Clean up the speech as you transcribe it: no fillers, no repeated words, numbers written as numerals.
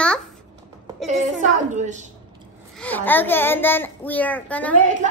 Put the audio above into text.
Is this enough? Sandwich. Okay, and then we are gonna. Wait, لا.